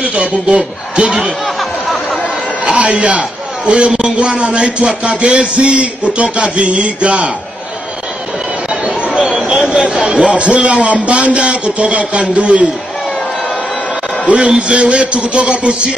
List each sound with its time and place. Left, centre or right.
0.0 s a man's voice: right
1.4 s chatter: centre
2.6 s a man's voice: right
9.8 s a man's voice: right
14.2 s a man's voice: right